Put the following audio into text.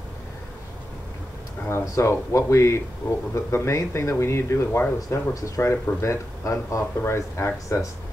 So the main thing that we need to do with wireless networks is try to prevent unauthorized access.